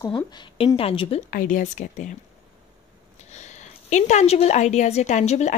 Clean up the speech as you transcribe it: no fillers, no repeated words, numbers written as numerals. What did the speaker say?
को हम intangible ideas कहते हैं। इनटैंजिबल आइडियाज़ या टैंजिबल।